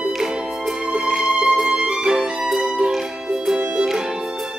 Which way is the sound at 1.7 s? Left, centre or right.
Right.